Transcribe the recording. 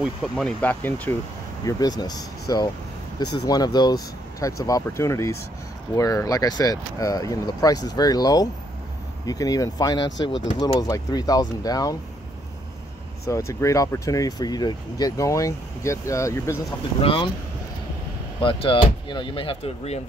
We put money back into your business. So this is one of those types of opportunities where, like I said, the price is very low. You can even finance it with as little as like 3,000 down. So it's a great opportunity for you to get going, get your business off the ground. But you may have to reinvest.